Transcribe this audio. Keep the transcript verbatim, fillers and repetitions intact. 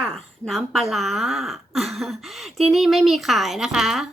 น้ำปลาร้า ที่นี่ไม่มีขายนะคะ